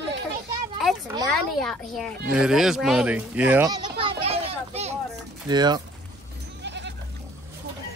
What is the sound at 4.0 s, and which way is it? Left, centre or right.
Children playing, right.